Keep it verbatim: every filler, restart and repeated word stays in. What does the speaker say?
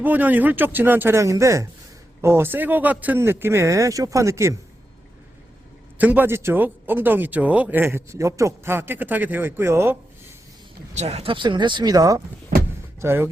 십오 년이 훌쩍 지난 차량인데 어, 새거 같은 느낌의 소파 느낌. 등받이 쪽, 엉덩이 쪽, 예, 옆쪽 다 깨끗하게 되어 있고요. 자, 탑승을 했습니다. 자, 여기.